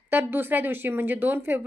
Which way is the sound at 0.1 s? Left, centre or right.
Right.